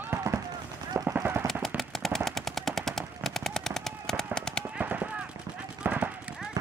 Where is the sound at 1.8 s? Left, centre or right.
Centre.